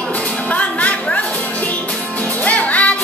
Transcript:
Upon my rosy cheeks. Well, I